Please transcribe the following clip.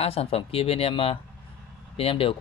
Sản phẩm kia bên em đều.